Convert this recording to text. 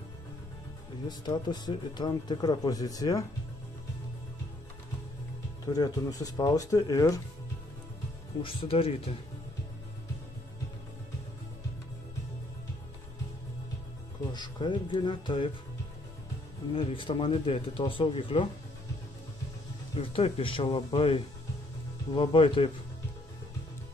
Jis statosi į tam tikrą poziciją. Turėtų nusispausti ir užsidaryti. Kažkaipgi ne taip. Nevyksta man įdėti to saugiklio. Ir taip jis čia labai, labai taip.